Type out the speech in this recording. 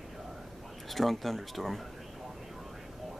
Strong thunderstorm.